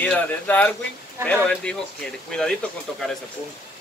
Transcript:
De Darwin, pero él dijo que cuidadito con tocar ese punto.